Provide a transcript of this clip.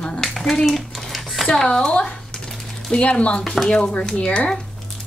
That's pretty. So we got a monkey over here.